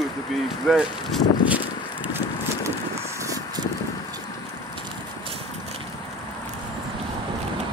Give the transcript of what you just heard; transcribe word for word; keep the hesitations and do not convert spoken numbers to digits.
To be exact.